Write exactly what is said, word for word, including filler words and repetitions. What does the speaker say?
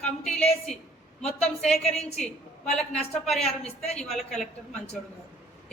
కమిటీలేసి మొత్తం సేకరించి వాళ్ళకి నష్టపరిహారం ఇస్తే ఇవాళ కలెక్టర్ మంచోడు కాదు.